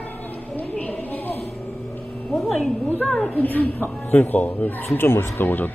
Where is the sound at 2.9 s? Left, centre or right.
Left.